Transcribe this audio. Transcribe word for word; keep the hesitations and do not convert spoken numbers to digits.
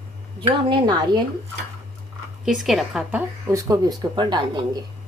जो हमने नारियल किस के रखा था उसको भी उसके ऊपर डाल देंगे।